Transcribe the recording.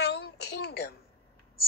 Own kingdom.